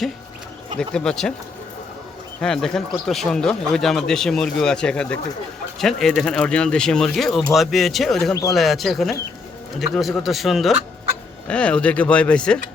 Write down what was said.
দেখতে পাচ্ছেন? হ্যাঁ, দেখেন কত সুন্দর। ওই যে আমার দেশি মুরগিও আছে এখানে, দেখতে পাচ্ছেন? এই দেখেন অরিজিনাল দেশি মুরগি, ও ভয় পেয়েছে, ওই দেখেন পলায় আছে এখানে, দেখতে পাচ্ছেন কত সুন্দর। হ্যাঁ, ওদেরকে ভয় পাইছে।